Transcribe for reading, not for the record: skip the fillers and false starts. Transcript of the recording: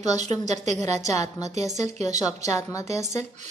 Washroom जर ते घराच्या आतमध्ये असेल किंवा शॉपच्या आतमध्ये असेल.